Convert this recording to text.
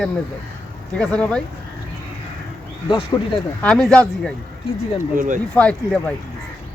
এমনি যাই, ঠিক আছে না ভাই? 10 কোটি টাকা। আমি যা জিগাই। কি জিগান বল? হি ফাইট লে ফাইট।